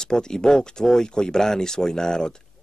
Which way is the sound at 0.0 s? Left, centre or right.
Centre.